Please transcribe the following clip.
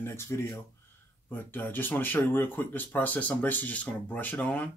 Next video. But just want to show you real quick this process. I'm basically just going to brush it on.